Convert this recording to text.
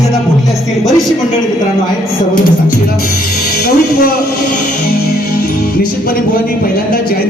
दादा पोटले असतील, बरीचशी मंडळी मित्रांनो आहेत. सर्व साक्षीला कवित्व निश्चितपणे बुवानी पहिल्यांदा जाहीर.